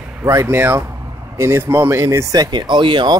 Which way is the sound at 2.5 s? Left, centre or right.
Right.